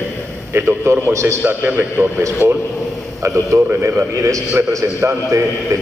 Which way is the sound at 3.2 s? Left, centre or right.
Right.